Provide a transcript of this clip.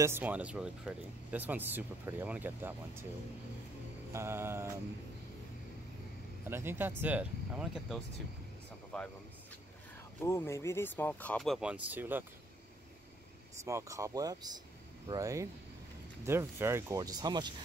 This one is really pretty. This one's super pretty. I want to get that one too. And I think that's it. I want to get those two Sempervivums. Ooh, maybe these small cobweb ones too. Look. Small cobwebs, right? They're very gorgeous. How much?